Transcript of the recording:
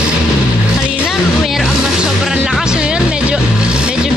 Kanina, meron sobrang lakas ngayon, medyo.